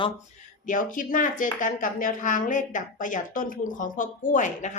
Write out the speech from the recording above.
เดี๋ยวคลิปหน้าเจอกันกับแนวทางเลขดับประหยัดต้นทุนของพ่อกล้วยนะคะ